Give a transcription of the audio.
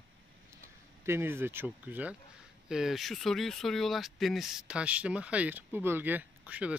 Deniz de çok güzel. Şu soruyu soruyorlar. Deniz taşlı mı? Hayır. Bu bölge Kuşadası.